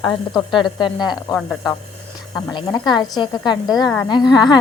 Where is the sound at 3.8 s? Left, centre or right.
Centre.